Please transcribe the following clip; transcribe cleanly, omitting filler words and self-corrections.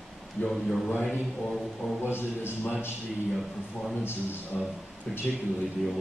Your writing, or was it as much the performances of particularly the old